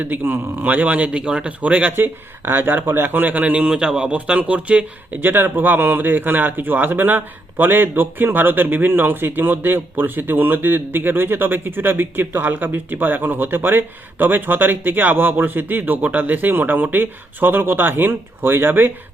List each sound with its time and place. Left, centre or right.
0.0 s speech: right
2.0 s speech: right
5.2 s speech: right